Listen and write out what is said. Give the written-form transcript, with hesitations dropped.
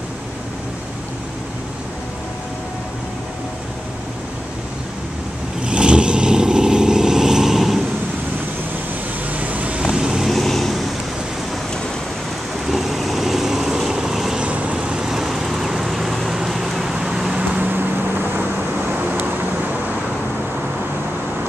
(no speech)